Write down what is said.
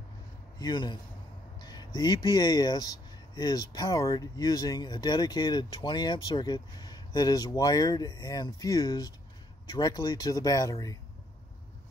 Unit. The EPAS is powered using a dedicated 20 amp circuit that is wired and fused directly to the battery.